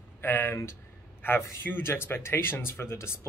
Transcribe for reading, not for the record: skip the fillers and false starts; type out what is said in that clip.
and have huge expectations for the display.